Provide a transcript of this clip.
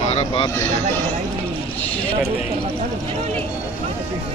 हमारा बाप है ये।